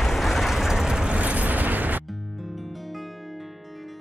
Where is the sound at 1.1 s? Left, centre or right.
Right.